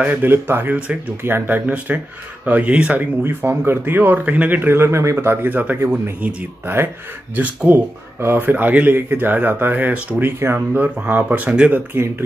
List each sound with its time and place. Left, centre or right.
0.0 s speech: right
3.3 s speech: right
4.6 s speech: right
5.8 s speech: right
7.3 s speech: right
11.9 s speech: right